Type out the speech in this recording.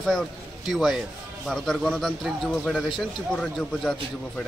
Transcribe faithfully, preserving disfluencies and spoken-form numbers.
TYF, ভারতের গণতান্ত্রিক যুব ফেডারেশন, ত্রিপুরা রাজ্য উপজাতি যুব ফেডারেশন।